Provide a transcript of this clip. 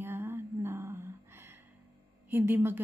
Na hindi.